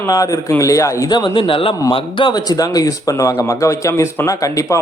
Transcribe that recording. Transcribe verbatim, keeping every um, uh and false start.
நார் இருக்குங்க இல்லையா, இதை வந்து நல்லா மக்க வச்சு தாங்க யூஸ் பண்ணுவாங்க. மக்க வைக்காம யூஸ் பண்ணால் கண்டிப்பாக.